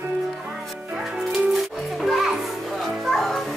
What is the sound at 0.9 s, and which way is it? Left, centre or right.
Music, centre.